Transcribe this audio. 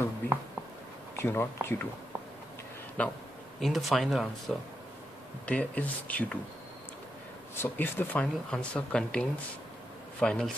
Would be Q0, Q2. Now in the final answer there is Q2. So if the final answer contains final